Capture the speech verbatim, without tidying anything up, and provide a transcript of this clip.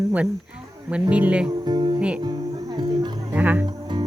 เหมือนเหมือนบินเลย นี่ นะคะ